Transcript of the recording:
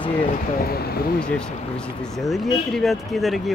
Это вот Грузия, все в Грузии это сделали. Нет, ребятки дорогие.